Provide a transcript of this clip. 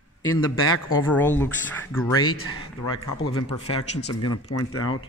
In the back, overall looks great. There are a couple of imperfections I'm going to point out.